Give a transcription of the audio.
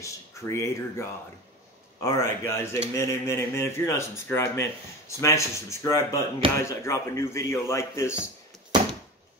Creator God. All right, guys. Amen, amen, amen. If you're not subscribed, man, smash the subscribe button, guys. I drop a new video like this.